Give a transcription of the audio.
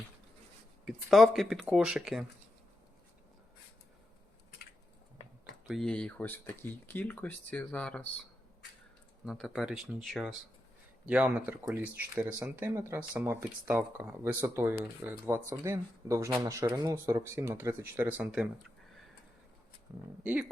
Підставки під кошики. Тобто є їх ось в такій кількості зараз на теперішній час. Діаметр коліс 4 см, сама підставка висотою 21, довжина на ширину 47 на 34 см. І